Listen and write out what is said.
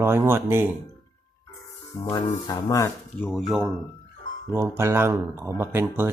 100 งวดนี่ มันสามารถอยู่ยง รวมพลังออกมาเป็นเปอร์